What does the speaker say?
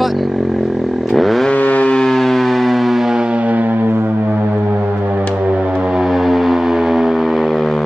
Button.